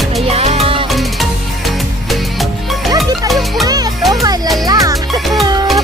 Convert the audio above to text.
Ayan. Nakita yung puwet. Oh, malala.